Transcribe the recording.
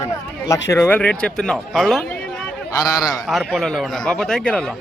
1,20,000 rate చెప్తున్నావు. పళ్ళు? ఆరు. ఆరు పొలాల్లో ఉన్నాయి. బాబా తగ్గిలలో.